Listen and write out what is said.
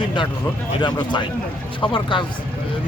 নাটোর হোক, এটা আমরা চাই। সবার কাজ।